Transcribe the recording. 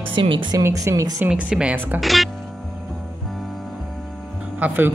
Mixi mixi mixi mixi mixi भैंस का। आप।